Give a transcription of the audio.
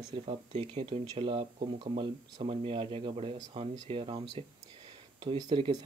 सिर्फ आप देखें तो इंशाल्लाह आपको मुकम्मल समझ में आ जाएगा बड़े आसानी से, आराम से। तो इस तरीके से।